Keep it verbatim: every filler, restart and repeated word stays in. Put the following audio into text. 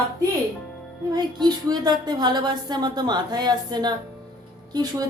ভাবতি ভাই কি শুয়ে থাকতে ভালোবাসছে, আমার তো মাথায় আসছে না কি শুয়ে।